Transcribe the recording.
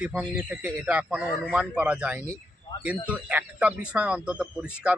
দৃষ্টিভঙ্গি থেকে এটা এখনও অনুমান করা যায়নি, কিন্তু একটা বিষয় অন্তত পরিষ্কার।